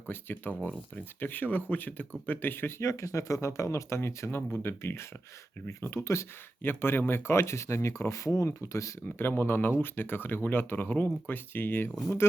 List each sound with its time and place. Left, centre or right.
0.1 s speech: left
2.8 s speech: left
6.6 s speech: left
9.0 s speech: left